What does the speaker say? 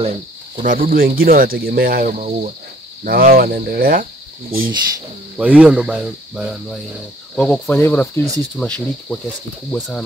Kuna wadudu wengine wanategemea hayo maua na wao wanaendelea kuishi. Kwa hiyo ndo bioanuwai yenyewe. Kwa kufanya hivyo, nafikiri sisi tunashiriki kwa kiasi kikubwa sana.